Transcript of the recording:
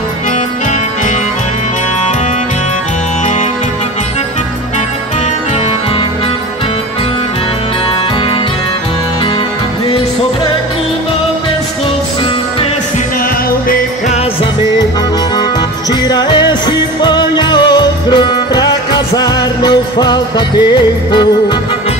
Lenço branco no pescoço é sinal de casamento. Tira esse, põe a outro, pra casar não falta tempo.